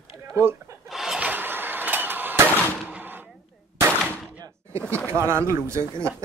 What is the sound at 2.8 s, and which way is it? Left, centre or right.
Gunshot, right.